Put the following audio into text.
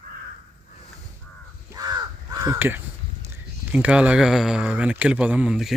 Okay, ఇంకా అలాగా వెనక్కి వెళ్ళిపోదాం ముందుకి.